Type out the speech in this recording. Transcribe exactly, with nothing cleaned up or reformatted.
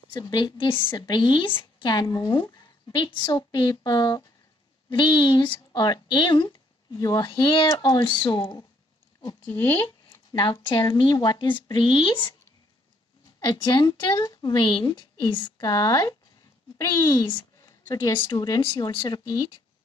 So this breeze can move bits of paper, leaves, or even your hair also. Okay, now tell me, what is breeze? A gentle wind is called breeze. So dear students, you also repeat.